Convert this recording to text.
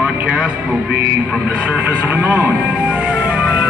Broadcast will be from the surface of the moon.